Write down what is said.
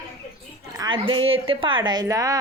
आद्या येते पाडायला.